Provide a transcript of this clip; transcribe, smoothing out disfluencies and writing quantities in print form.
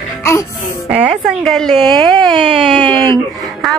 S. S, ang galing!